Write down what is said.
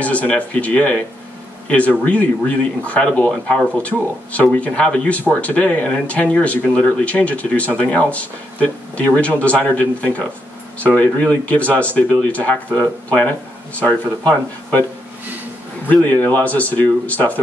Uses an FPGA is a really, really incredible and powerful tool. So we can have a use for it today, and in 10 years you can literally change it to do something else that the original designer didn't think of. So it really gives us the ability to hack the planet. Sorry for the pun, but really it allows us to do stuff that